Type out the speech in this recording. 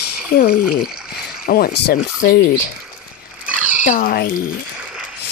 Kill you. I want some food. Die.